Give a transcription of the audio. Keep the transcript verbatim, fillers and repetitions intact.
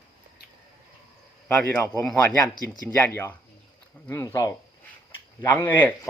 มาพี่น้องผมหอดย่ามกินกินอย่างเดียว อืมเศร้า หลังเอก